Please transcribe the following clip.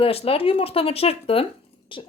Arkadaşlar yumurtamı çırptım.